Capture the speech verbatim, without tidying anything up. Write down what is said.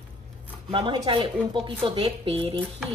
Vamos a echarle un poquito de perejil.